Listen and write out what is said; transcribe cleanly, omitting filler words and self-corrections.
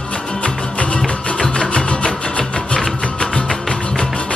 (no speech)